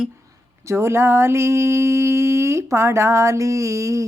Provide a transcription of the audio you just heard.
జోలాలి పాడాలి.